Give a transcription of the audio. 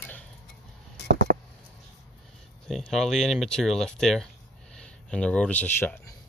See, hardly any material left there, and the rotors are shot.